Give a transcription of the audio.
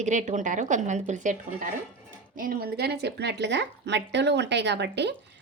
ఎట్టుకుంటారు, కొంతమంది పులుసు పెట్టుకుంటారు. నేను ముందుగానే చెప్పినట్లుగా మట్టెలు ఉంటాయి కాబట్టి.